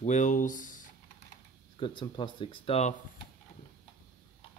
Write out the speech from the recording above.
Wheels. It's got some plastic stuff.